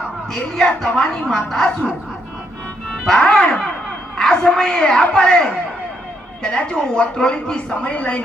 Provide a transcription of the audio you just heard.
તેલિયા તવાની માતા છું. પણ આ સમયે આ પડે કદાચ હું ઓત્રોલીથી સમય લઈને.